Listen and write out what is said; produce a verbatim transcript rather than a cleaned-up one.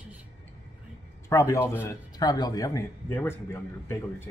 It's probably all the it's probably all the everything the everything bagel you're, bagel you're